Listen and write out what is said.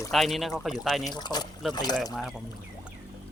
ใต้นี้นะเขาอยู่ใต้นี้เขาเริ่มทยอยออกมาครับผม